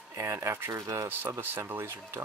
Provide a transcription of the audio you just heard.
And after the subassemblies are done,